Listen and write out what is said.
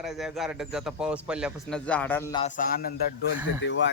Garden आता पाऊस पडल्यापासून झाडांना असा आनंदात डोलते ते.